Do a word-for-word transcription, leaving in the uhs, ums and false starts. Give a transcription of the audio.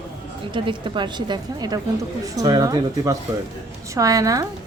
এটা দেখতে পাচ্ছি, দেখেন, এটাও কিন্তু খুব সুন্দর। ছয় আনা তিন রতি পাঁচ পয়েন্ট। ছয় আনা।